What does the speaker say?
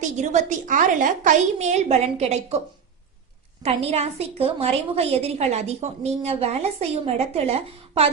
2026 கைமேல் பலன் கிடைக்கும். கன்னிராசிக்கு மறைமுக எதிரிகள் அதிகம். நீங்க வேலை செய்யும் இடத்துல